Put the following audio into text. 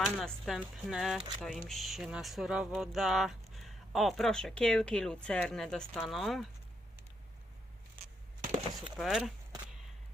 A następne to im się na surowo da. O, proszę, kiełki lucerne dostaną. Super.